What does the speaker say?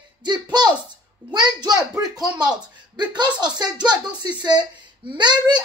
The post when Joy bring come out, because of say Joy don see say Mary.